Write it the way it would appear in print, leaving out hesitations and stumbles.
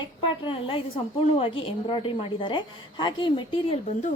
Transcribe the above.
Neck pattern ಎಲ್ಲ ಇದು ಸಂಪೂರ್ಣವಾಗಿ ಎಂಬ್ರಾಯ್ಡ್ರಿ ಮಾಡಿದ್ದಾರೆ. ಹಾಗೆ ಮೆಟೀರಿಯಲ್ ಬಂದು.